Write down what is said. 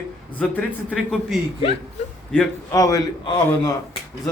За 33 копійки, як Авель Авена. За